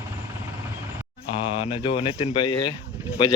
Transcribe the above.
હા, અને જો નીતિનભાઈ એ.